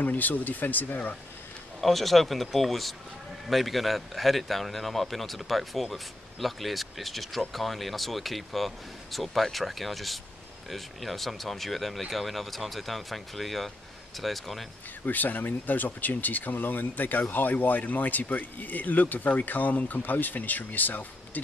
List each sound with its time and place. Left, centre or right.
0.0 s speech: left
1.8 s speech: centre
15.0 s speech: left